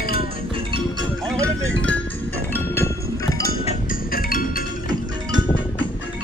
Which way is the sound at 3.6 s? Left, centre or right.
Left.